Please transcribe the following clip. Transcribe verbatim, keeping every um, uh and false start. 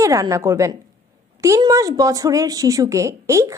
রান্না করবেন। তিন মাস বছরের শিশুকে এই।